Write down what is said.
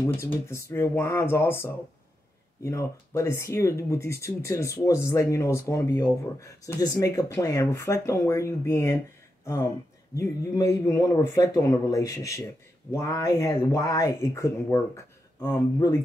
With the Three of Wands also. You know, but it's here with these two Ten of Swords is letting you know it's going to be over. So just make a plan. Reflect on where you've been. You may even want to reflect on the relationship. Why it couldn't work. Really.